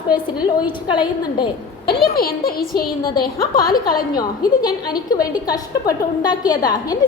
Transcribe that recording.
ബേസിനിൽ ഒഴിച്ചു കളയുന്നുണ്ട്. വല്യമ്മ എന്താ ഈ ചെയ്യുന്നത്? ആ പാല് കളഞ്ഞോ? ഇത് ഞാൻ എനിക്ക് വേണ്ടി കഷ്ടപ്പെട്ട് ഉണ്ടാക്കിയതാ. എന്റെ